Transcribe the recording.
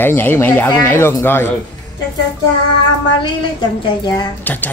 Để nhảy mẹ vợ con nhảy luôn rồi. Cha cha cha ma lý lấy chồng cha già. Cha cha.